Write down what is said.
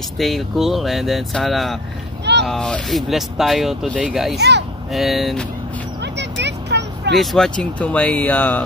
Stay cool and then sana i-bless tayo today, guys. And please watching to my